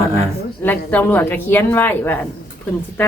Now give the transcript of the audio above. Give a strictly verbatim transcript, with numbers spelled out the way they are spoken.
และตำรวจก็เขียนไว้ว่าเพิ่นสิตั้ง